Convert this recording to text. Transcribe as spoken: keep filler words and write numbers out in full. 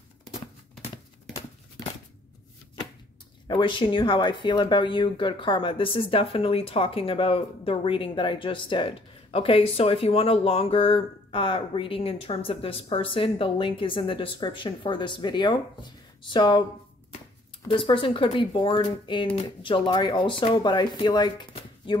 I wish you knew how I feel about you. Good karma. This is definitely talking about the reading that I just did. Okay, so if you want a longer uh, reading in terms of this person, the link is in the description for this video. So this person could be born in July also, but I feel like you